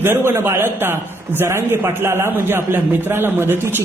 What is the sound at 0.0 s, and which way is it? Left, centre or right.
A man's voice, right.